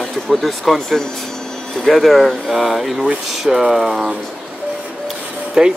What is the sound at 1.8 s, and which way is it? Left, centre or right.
Speech, centre.